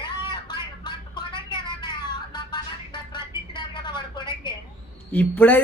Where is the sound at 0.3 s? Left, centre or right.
Centre.